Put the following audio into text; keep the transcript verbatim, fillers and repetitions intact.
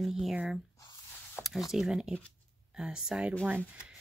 Here. There's even a, a side one.